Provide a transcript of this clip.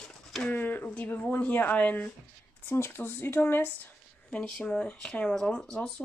Die bewohnen hier ein ziemlich großes Ytong-Nest. Wenn ich hier mal, ich kann ja mal so.